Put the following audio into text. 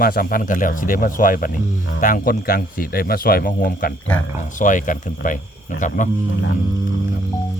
มาสัมพันธ์กันแล้วสิได้มาซอยบัดนี้ต่างคนต่างสิได้มาซอยมาร่วมกัน ซอยกันขึ้นไปนะครับเนาะ อืม